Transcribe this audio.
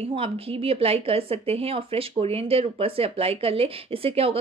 हूँ। आप घी भी अप्लाई कर सकते हैं और फ्रेश कोरिएंडर ऊपर से अप्लाई कर ले। इससे क्या होगा,